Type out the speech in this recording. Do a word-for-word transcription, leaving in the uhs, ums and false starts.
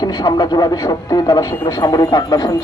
সাম্রাজ্যবাদী শক্তি তারা সেখানে সামরিক আগ্রাসন।